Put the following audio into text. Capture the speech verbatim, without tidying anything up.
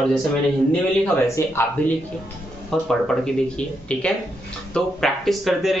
और जैसे मैंने हिंदी में लिखा वैसे आप भी लिखिए और पढ़ पढ़ के देखिए, ठीक है। तो प्रैक्टिस करते रहिए।